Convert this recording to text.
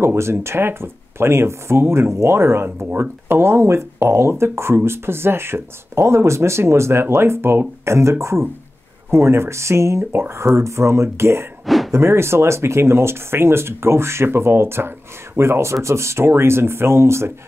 Was intact with plenty of food and water on board, along with all of the crew's possessions. All that was missing was that lifeboat and the crew, who were never seen or heard from again. The Mary Celeste became the most famous ghost ship of all time, with all sorts of stories and films that